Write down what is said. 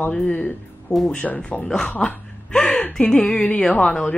就是虎虎生风的话，亭亭玉立的话呢，我觉得。